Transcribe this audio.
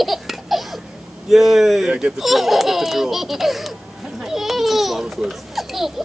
Yay! Yeah, get the drool. Get the drool. Get some slobber quotes.